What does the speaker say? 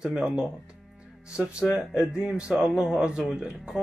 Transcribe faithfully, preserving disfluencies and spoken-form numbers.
Allahut, sepse e dim se Allahu Azza wa Jall ka.